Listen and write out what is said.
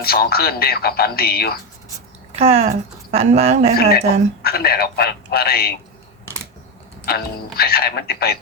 สองคืนเด้กับฝันดีอยู่ ค่ะฝันว่างได้ค่ะอาจารย์ คืนแรกกับฝันว่าได้ อันคล้ายๆมันสิไป